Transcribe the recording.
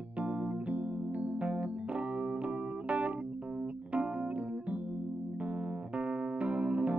(no speech)